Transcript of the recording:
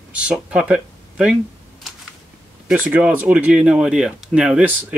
Sock puppet thing. Bits of guards, all the gear, no idea. Now this